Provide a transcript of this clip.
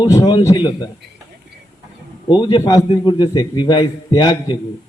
ও সহনশীলতা, ও যে 5 দিন করতে স্যাক্রিফাইস, ত্যাগ যেগুলো।